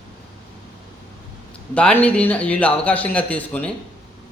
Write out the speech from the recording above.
దాన్ని వీళ్ళు అవకాశంగా తీసుకుని.